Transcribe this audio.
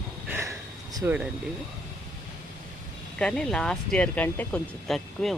చూడండి, కానీ last year కంటే కొంచెం తక్కువే.